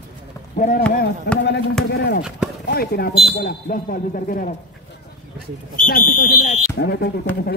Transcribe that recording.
Guerrero ngayon. Nagmamalag Mr. Guerrero. Oy, tinapon ng bola. Lost ball, Mr. Guerrero. Substitution left. Number 22, Mr.